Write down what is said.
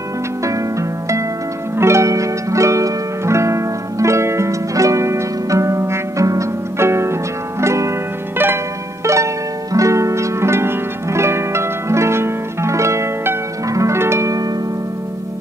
(no speech)